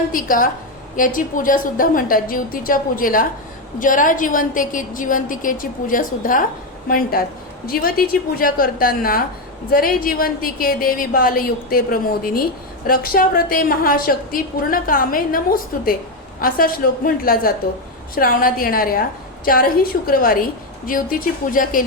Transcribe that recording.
जिवंतिका याची पूजा सुद्धा म्हणतात. जिवतीच्या पूजेला जरा जिवंतिकेची पूजा सुद्धा म्हणतात. जिवतीची पूजा करताना जरे जिवंतिके देवी बालयुक्ते प्रमोदिनी रक्षाव्रते महाशक्ती पूर्णकामे नमोस्तुते असा श्लोक म्हटला जातो. श्रावणात येणाऱ्या चारही शुक्रवारी जिवतीची पूजा केली.